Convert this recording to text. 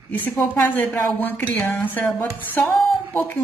E se for fazer para alguma criança, bota só um pouquinho.